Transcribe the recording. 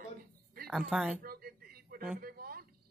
I'm fine.